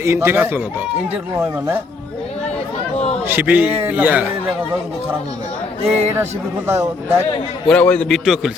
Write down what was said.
Intact আসলো না তো। ইনটেক নয় মানে। সিপি ইয়া। কিন্তু খারাপ হবে। এটা সিপি খোলা দেখ। ওরা ওই বিট্টু খুলছে।